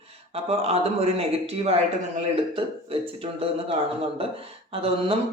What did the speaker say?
അപ്പോൾ അതും ഒരു നെഗറ്റീവായിട്ട് നിങ്ങളെടുത്ത് വെച്ചിട്ടുണ്ട് എന്ന് കാണുന്നുണ്ട്. അതൊന്നും.